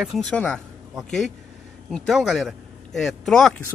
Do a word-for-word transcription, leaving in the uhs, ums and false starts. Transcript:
Funcionar, ok? Então, galera, é, troque.